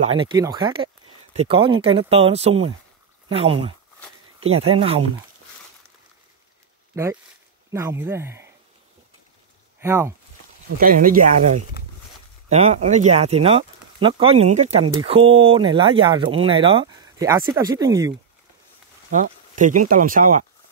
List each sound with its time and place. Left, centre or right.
0.0 s speech: centre
7.7 s speech: centre
9.8 s speech: centre
10.8 s speech: right; by 18.1 s centre
19.0 s speech: right